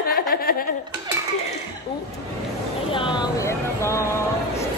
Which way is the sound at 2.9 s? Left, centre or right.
Centre.